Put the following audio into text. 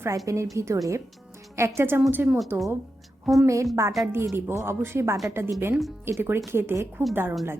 Fry প্যানের ভিতরে 1 চা চামচের মতো হোমমেড বাটার দিয়ে দিব। অবশ্যই বাটারটা দিবেন, এতে করে খেতে খুব দারুণ লাগে।